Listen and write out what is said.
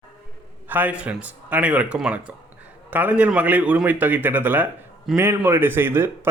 Hi friends, அனைவருக்கும் வணக்கம். கலைஞர் மகளிர் உரிமைத் தொகை திட்டத்தில் மேல்முறையீடு செய்து.